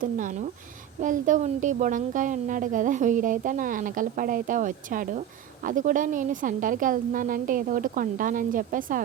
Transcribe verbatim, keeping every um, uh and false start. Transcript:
వెళ్తున్నాను. వెళ్తూ ఉంటే బుడంకాయ ఉన్నాడు కదా, వీడైతే నా వెనకాల పడైతే వచ్చాడు. అది కూడా నేను సెంటర్కి వెళ్తున్నానంటే ఏదో ఒకటి కొంటానని చెప్పేసి.